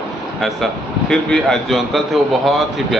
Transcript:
ऐसा। फिर भी आज जो अंकल थे वो बहुत ही प्यारे।